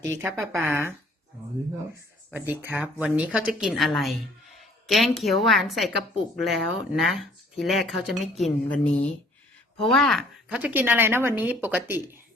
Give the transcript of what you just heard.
ดีครับป้าป๋า สวัสดีครับ สวัสดีครับ วันนี้เขาจะกินอะไร แกงเขียวหวานใส่กระปุกแล้วนะ ทีแรกเขาจะไม่กินวันนี้ เพราะว่าเขาจะกินอะไรนะวันนี้ปกติ